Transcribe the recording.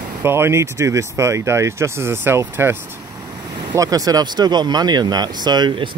But I need to do this 30 days just as a self-test. Like I said, I've still got money in that, so it's